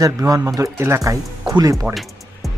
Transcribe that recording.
বিমানবন্দর এলাকায় খুলে পড়ে।